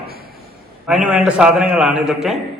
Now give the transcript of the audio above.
അതിന് വേണ്ട സാധനങ്ങളാണ് ഇതൊക്കെ.